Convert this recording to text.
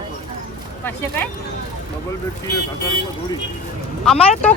500 काय? डबल बेडची 1000 रुपये जोडी. हमारे तो.